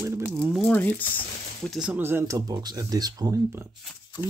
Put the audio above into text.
A little bit more hits with the Zamazenta box at this point, but